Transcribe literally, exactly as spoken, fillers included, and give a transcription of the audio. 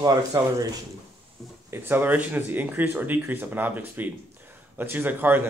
About acceleration. Acceleration is the increase or decrease of an object's speed. Let's use a car as an